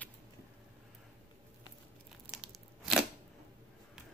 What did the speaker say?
(no speech)